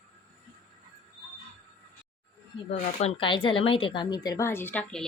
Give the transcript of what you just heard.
हे बघा, पण काय झालं माहिती आहे का, मी तर भाजीच टाकलेली.